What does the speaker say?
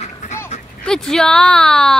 Good job.